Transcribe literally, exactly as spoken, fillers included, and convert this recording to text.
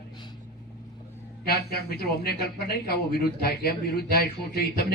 ક્યાંક ક્યાંક મિત્રો અમને કલ્પના નહીં કે આવો વિરોધ થાય, કેમ વિરોધ થાય, શું છે એ તમને.